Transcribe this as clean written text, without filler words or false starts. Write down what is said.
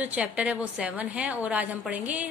जो चैप्टर है वो 7 है और आज हम पढ़ेंगे।